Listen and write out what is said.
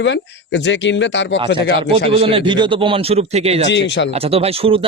দিবেন, যে কিনবে তার পক্ষ থেকে। আর প্রতিবেদনের ভিডিও তো প্রমাণস্বরূপ থেকেই যাচ্ছে। ইনশাআল্লাহ। আচ্ছা, তো ভাই শুরুতে।